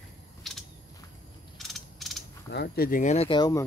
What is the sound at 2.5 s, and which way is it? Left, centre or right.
Speech, left.